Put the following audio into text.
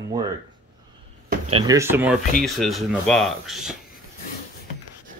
Work. And here's some more pieces in the box.